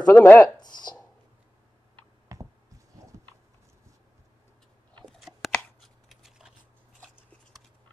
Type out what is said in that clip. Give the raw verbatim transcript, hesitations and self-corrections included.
For the Mets.